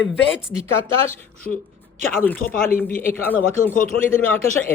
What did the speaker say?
Evet, dikkatler, şu kağıdını toparlayayım, bir ekrana bakalım, kontrol edelim arkadaşlar.